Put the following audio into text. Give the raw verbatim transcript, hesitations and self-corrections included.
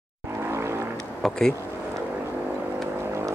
Okay.